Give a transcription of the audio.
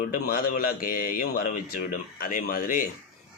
விட்டு மாதவிலக்கையும் வர வச்சு விடும். அதே மாதிரி.